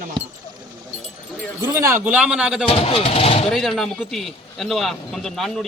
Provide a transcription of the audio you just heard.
ನಮಃ. ಗುರುವಿನ ಗುಲಾಮನಾಗದ ಹೊರತು ದೊರೆಯುವುದಣ್ಣ ಮುಕುತಿ ಎನ್ನುವ ಒಂದು ನಾಣ್ಣುಡಿ.